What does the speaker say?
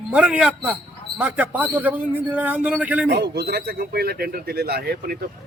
मरण यातना मागच्या 5 वर्षापासून निरनिराळे आंदोलन केले मी. भाऊ, गुजरातच्या कंपनीला टेंडर दिलेला आहे, पण इथं.